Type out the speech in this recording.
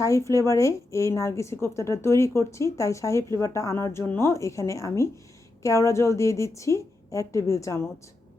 শাহি ফ্লেভারে এই নার্গিসি কোফতাটা তৈরি করছি, তাই শাহি ফ্লেভারটা আনার জন্য এখানে আমি কেওড়া জল দিয়ে দিচ্ছি 1 টেবিল চামচ।